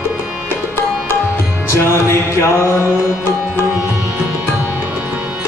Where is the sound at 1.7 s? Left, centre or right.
Left.